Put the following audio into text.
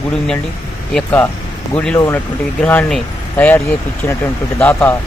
గుడి ఉందండి. ఈ యొక్క గుడిలో ఉన్నటువంటి విగ్రహాన్ని తయారు చేయించినటువంటి దాత.